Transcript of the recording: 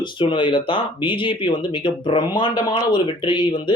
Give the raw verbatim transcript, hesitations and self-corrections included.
சூழ்நிலையில தான் பிஜேபி வந்து மிக பிரம்மாண்டமான ஒரு வெற்றியை வந்து.